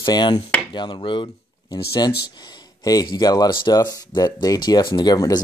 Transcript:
Fan down the road, in a sense. Hey, you got a lot of stuff that the ATF and the government doesn't.